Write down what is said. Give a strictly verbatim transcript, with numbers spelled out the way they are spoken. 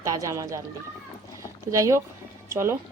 তাজা মাছ আনলেই। তো যাই হোক, চলো।